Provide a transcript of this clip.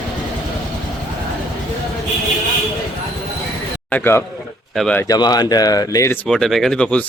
வணக்கம். இப்போ யமஹாண்ட லேடிஸ் போட்ட பேக் வந்து இப்போ புதுசாக.